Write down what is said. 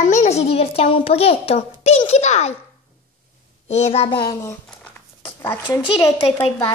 Almeno ci divertiamo un pochetto. Pinkie Pie! E va bene. Faccio un giretto e poi vado.